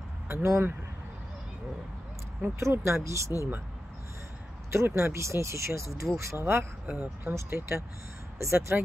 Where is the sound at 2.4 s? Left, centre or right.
Right.